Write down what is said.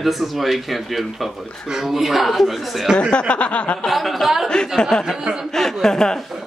This is why you can't do it in public. It'll look like a drug sale. I'm glad we did not do this in public.